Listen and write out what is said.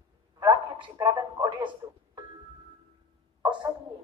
Vlak je připraven k odjezdu. Osobní.